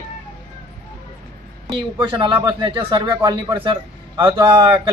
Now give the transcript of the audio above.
उपोषणाला बसण्याच्या सर्व कॉलनी परिसर.